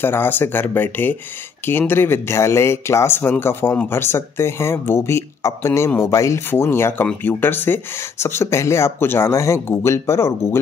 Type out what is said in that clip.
तरह से घर बैठे केंद्रीय विद्यालय क्लास 1 का फॉर्म भर सकते हैं, वो भी अपने मोबाइल फ़ोन या कंप्यूटर से। सबसे पहले आपको जाना है गूगल पर और गूगल।